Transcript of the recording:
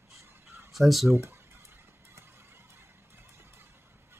35。